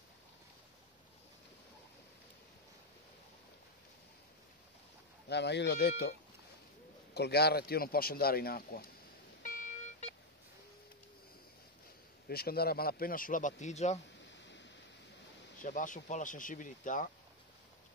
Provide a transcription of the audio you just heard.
Ma io gli ho detto, col Garrett io non posso andare in acqua. Riesco ad andare a malapena sulla battigia, si abbassa un po' la sensibilità.